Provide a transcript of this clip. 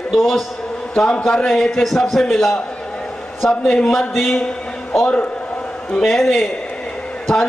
दोस्त काम कर रहे थे, सबसे मिला, सबने हिम्मत दी और मैंने थाने।